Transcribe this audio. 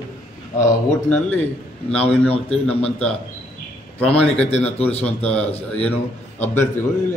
ಓಟ್ನಲ್ಲಿ ನಾವು ಏನು ಆಗ್ತೀವಿ, ನಮ್ಮಂಥ ಪ್ರಾಮಾಣಿಕತೆಯನ್ನು ತೋರಿಸುವಂಥ ಏನು ಅಭ್ಯರ್ಥಿಗಳು ಇಲ್ಲಿ.